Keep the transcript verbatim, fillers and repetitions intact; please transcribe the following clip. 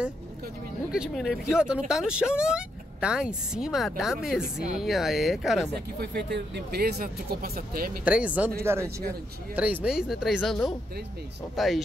Nunca diminui. Nunca diminui. E outra, não tá no chão não, hein? Tá em cima tá da mesinha, é, caramba. Esse aqui foi feita limpeza, trocou pasta térmica. Três anos de garantia. De garantia. Três meses, né? Três anos não? Três meses. Então tá aí.